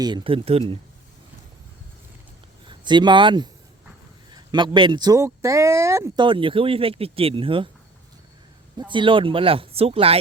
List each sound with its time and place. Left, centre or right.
0.0 s speech: centre
2.6 s speech: centre
8.8 s speech: centre